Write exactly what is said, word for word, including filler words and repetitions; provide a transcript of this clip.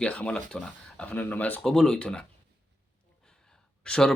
খামা লাগতো না, আপনার নমাজ কবুল হইতো না। সর্ব।